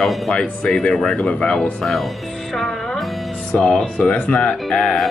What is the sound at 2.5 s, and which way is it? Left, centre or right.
Music, centre.